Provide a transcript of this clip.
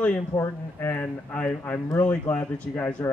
Really important, and I'm really glad that you guys are